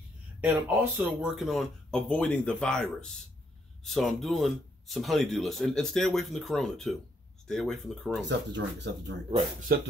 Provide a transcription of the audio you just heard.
And I'm also working on avoiding the virus. So I'm doing some honeydew lists. And stay away from the corona, too. Stay away from the corona. Except the drink. Except the drink. Right. Except the